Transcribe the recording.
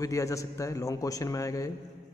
भी दिया जा सकता है, लॉन्ग क्वेश्चन में आएगा ये।